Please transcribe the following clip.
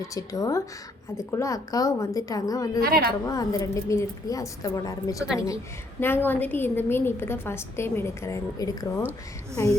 ஆரம்பிச்சிட்டோம். அதுக்குள்ளே அக்காவும் வந்துட்டாங்க. வந்ததுக்கப்புறமா அந்த ரெண்டு மீன் இருக்கு இல்லையா, அது சுத்தம் பண்ண ஆரம்பிச்சிட்டாங்க. நாங்கள் வந்துட்டு இந்த மீன் இப்போ தான் ஃபஸ்ட் டைம் எடுக்கிறோம். இது.